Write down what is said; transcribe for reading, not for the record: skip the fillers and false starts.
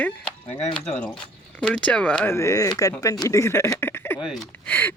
வெங்காயம் உரிச்சா வரும். உளிச்சாவா? அது கட் பண்ணிட்டு இருக்கிறேன். ஓய்.